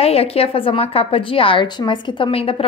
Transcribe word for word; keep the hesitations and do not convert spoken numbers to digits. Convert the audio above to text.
A ideia aqui é fazer uma capa de arte, mas que também dá pra